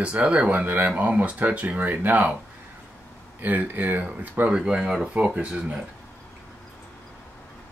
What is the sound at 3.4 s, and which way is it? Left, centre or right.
Speech, right.